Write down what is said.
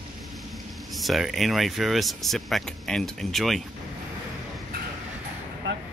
So anyway, viewers, sit back and enjoy.